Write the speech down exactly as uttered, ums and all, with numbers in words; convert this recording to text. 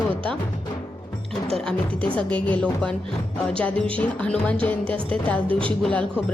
होता. तर आम्ही तिथे सगळे गेलो. पण ज्या दिवशी हनुमान जयंती असते त्याच दिवशी गुलाल खोबरं.